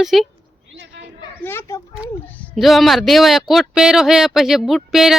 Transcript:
જો અમાર દેવાએ કોટ પહેર્યો છે, પછી બૂટ પહેર્યા.